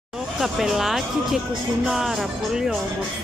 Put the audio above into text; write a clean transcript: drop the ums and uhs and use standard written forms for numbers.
Καπελάκι και κουκουνάρα, πολύ όμορφο.